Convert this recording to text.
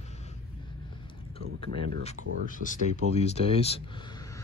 Cobra Commander, of course, a staple these days.